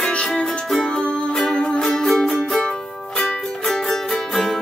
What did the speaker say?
One.